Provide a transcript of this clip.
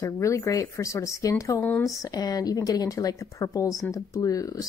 They're really great for sort of skin tones and even getting into like the purples and the blues.